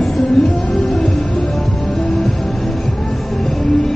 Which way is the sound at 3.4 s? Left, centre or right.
Centre.